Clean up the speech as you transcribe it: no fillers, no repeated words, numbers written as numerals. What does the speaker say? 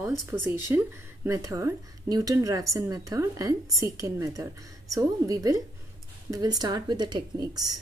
False position method, Newton-Raphson method and secant method. So we will start with the techniques.